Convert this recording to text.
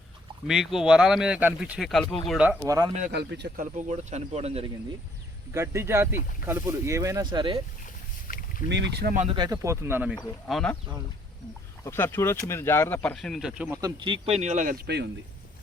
మీకు వరాల మీద కనిపించే కలుపు కూడా, వరాల మీద కనిపించే కలుపు కూడా చనిపోవడం జరిగింది. గడ్డి జాతి కలుపులు ఏవైనా సరే మేము ఇచ్చిన మందుకైతే పోతుందన్న మీకు, అవునా? అవును. ఒకసారి చూడొచ్చు మీరు, జాగ్రత్త పరిశీలించవచ్చు. మొత్తం చీకిపోయి నీళ్ళ కలిసిపోయి ఉంది.